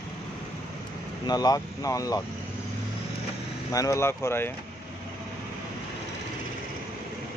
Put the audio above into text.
ना लॉक ना unlock, manual lock हो रहा है।